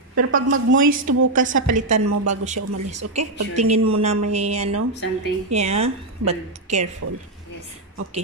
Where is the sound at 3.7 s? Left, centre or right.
Centre.